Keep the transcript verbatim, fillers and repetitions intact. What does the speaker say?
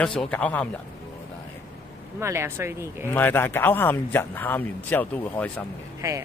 有時我搞喊人嘅喎，但係咁啊，你又衰啲嘅。唔係，但係搞喊人喊完之後都會開心嘅。係啊。